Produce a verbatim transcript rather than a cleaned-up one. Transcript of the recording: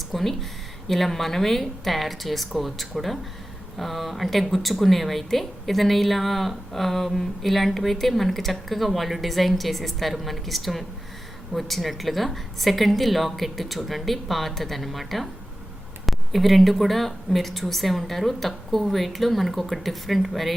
చేసుకొని ఇలా మనమే తయారు చేసుకోవచ్చు కూడా. అంటే గుచ్చుకునేవైతే ఏదైనా ఇలా ఇలాంటివైతే మనకి చక్కగా వాళ్ళు డిజైన్ చేసిస్తారు మనకి ఇష్టం వచ్చినట్లుగా. సెకండ్ది లాకెట్ చూడండి, పాతదనమాట. ఇవి రెండు కూడా మీరు చూసే ఉంటారు. తక్కువ వెయిట్లో మనకు ఒక డిఫరెంట్ వెరైటీ.